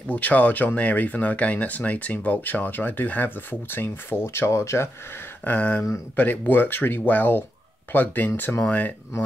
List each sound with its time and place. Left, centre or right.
0.1 s speech: left
5.4 s speech: left